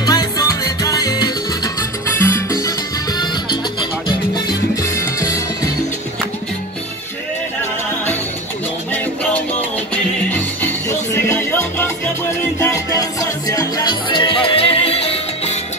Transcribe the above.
No me provoques, yo sé que hay otros que pueden darte saciar la sed.